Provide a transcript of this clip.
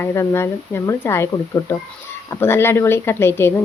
തന്നാലും നമ്മൾ ചായ കുടിക്കും കേട്ടോ. അപ്പോൾ നല്ല അടിപൊളി കട്ട്ലേറ്റ് ആയിരുന്നു.